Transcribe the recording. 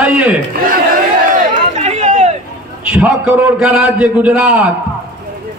चाहिए। 6 करोड़ का राज्य गुजरात।